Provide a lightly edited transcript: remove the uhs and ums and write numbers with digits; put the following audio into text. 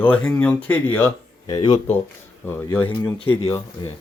여행용 캐리어, 예, 이것도 여행용 캐리어. 예.